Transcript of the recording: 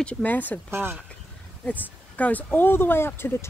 Massive park. It goes all the way up to the